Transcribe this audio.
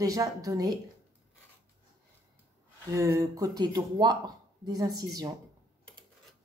Déjà donné le côté droit des incisions.